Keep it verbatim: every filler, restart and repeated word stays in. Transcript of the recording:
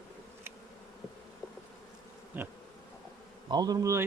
Evet. Baldurumuza.